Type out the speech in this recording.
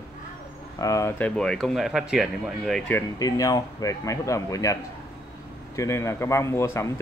Thời buổi công nghệ phát triển thì mọi người truyền tin nhau về máy hút ẩm của Nhật, cho nên là các bác mua sắm.